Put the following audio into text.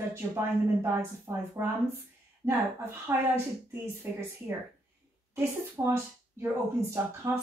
That you're buying them in bags of 5 grams. Now, I've highlighted these figures here. This is what your opening stock cost.